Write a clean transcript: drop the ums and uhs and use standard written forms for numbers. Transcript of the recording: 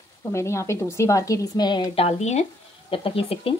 तो मैंने यहाँ पे दूसरी बार के भी इसमें डाल दिए हैं जब तक ये सिकते हैं।